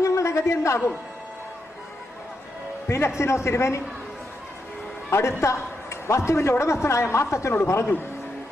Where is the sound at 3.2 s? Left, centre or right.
Left.